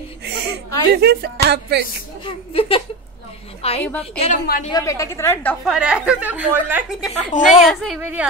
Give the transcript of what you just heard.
This is epic. आई यार, अंबानी का बेटा कितना डफर है, उसे बोलना नहीं। नहीं, ऐसे ही मेरी।